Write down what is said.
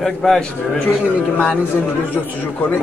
که اینی که معنی زندگی رو جستجو کنه.